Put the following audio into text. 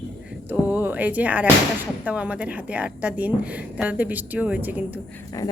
তো এই যে আর একটা সপ্তাহ আমাদের হাতে 8টা দিন, তাতে বৃষ্টিও হয়েছে কিন্তু।